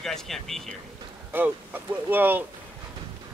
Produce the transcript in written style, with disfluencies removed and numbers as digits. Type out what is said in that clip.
You guys can't be here. Oh, well.